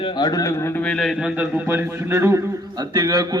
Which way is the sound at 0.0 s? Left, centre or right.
Centre.